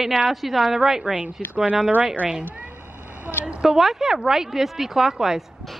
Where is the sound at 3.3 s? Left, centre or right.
Right.